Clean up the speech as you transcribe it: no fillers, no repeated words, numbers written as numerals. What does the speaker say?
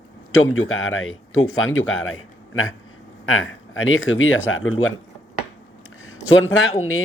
จมอยู่กับอะไร ถูกฝังอยู่กับอะไรนะ อันนี้คือวิทยาศาสตร์ล้วนๆส่วนพระองค์นี้